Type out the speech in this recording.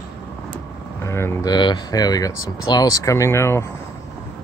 And yeah, we got some plows coming now.